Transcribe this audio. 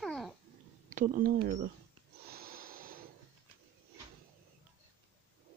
Don't annoy her though.